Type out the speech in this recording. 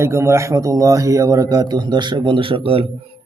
আলাইকুম রহমতুল্লাহি আবরকাত। দর্শক বন্ধু সকল,